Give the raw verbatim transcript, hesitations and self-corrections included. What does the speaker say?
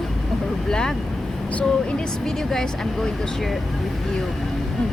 Or vlog. So in this video guys, I'm going to share with you kung